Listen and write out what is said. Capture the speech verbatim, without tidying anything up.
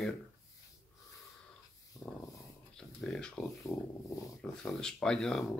Uh, també escolto Nacional d'Espanya.